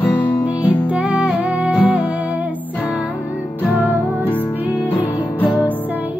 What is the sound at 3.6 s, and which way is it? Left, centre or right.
Music, left.